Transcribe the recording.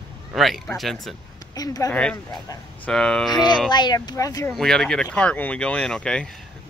Right, brother. Jensen. And brother and brother. So lighter brother. We got to get a cart when we go in, okay?